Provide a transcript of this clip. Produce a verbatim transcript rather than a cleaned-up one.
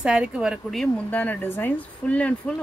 சாரிக்கு வரக்கூடிய முந்தான designs full and full.